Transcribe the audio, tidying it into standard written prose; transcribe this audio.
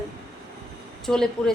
জ্বলে পুড়ে।